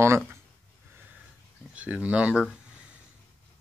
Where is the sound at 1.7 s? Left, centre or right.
Centre.